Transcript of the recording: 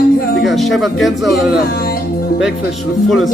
Digga, scheppert Gänsehaut, Alter. Backflash to the fullest.